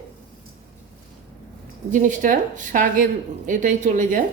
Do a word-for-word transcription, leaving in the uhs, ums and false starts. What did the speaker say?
জিনিসটা শাকের এটাই চলে যায়।